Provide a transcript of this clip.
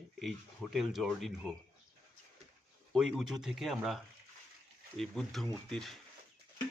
এই হোটেল জর্ডিনহো, ওই উঁচু থেকে আমরা এই বুদ্ধ মূর্তির।